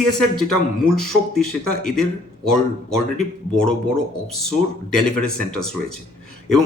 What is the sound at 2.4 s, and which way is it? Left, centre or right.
Speech, centre.